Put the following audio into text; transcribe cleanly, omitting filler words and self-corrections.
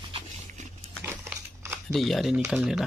अरे यार ये निकल नहीं रहा।